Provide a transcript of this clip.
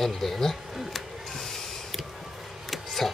んだよね。さあ。